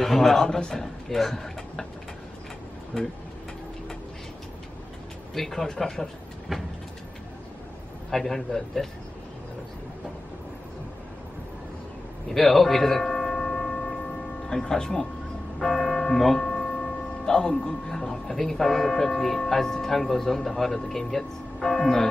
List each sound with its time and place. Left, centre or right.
0.0 s speech: centre
0.6 s a man's voice: left
1.1 s speech: centre
5.3 s speech: centre
6.5 s vehicle: centre
8.1 s speech: centre
12.3 s tuning fork: centre
14.5 s speech: centre
15.6 s church bell: centre
17.2 s speech: centre